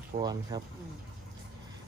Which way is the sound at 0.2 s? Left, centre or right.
Centre.